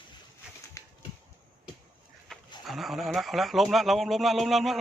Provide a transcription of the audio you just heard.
เอาละ เอาละ เอาละ เอาละ ล้มละ ล้มละ ล้มละ ล้มละ